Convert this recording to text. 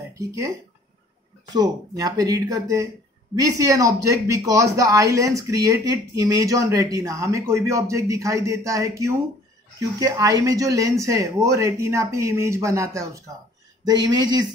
ठीक है, सो यहाँ पे रीड करते हैं। We see an object because the eye lens create its image on retina. हमें कोई भी ऑब्जेक्ट दिखाई देता है, क्यों? क्योंकि आई में जो लेंस है वो रेटिना पे इमेज बनाता है उसका। The image is